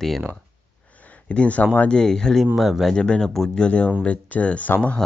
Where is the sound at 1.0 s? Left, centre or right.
Left.